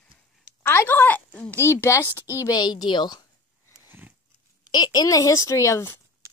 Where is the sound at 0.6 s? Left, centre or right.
Left.